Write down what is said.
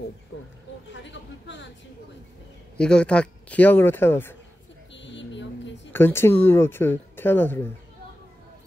없다. 다리가 불편한 친구가 있대. 이거 다 기형으로 태어났어. 새끼 미어캣이 근친으로 태어나서 그래요.